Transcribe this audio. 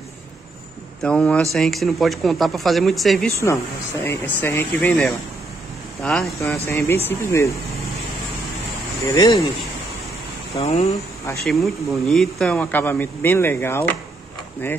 Então é uma serrinha que você não pode contar para fazer muito serviço não. Essa serrinha que vem nela, tá? Então é uma serrinha bem simples mesmo. Beleza, gente? Então achei muito bonita, um acabamento bem legal, né?